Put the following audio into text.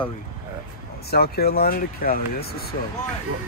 South Carolina to Cali, that's what's up.